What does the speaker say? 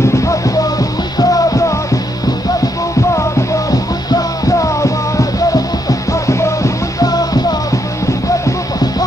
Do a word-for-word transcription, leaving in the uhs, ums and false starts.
(no speech)